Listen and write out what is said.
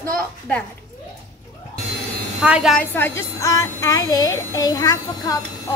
Not bad. Hi guys, so I just added a half a cup.